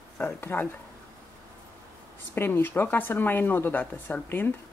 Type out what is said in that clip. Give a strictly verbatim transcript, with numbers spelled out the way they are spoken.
Îl trag spre mijloc ca să nu mai înod odată, să-l prind.